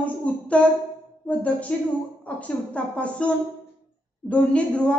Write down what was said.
उत्तर व दक्षिण अक्षवृत्तापासून दोन्ही ध्रुवा.